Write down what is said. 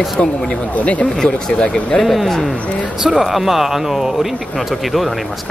今後も日本とね、やっぱ協力していただけるんであれば、やっぱり。それは、まあ、オリンピックの時どうなりますか？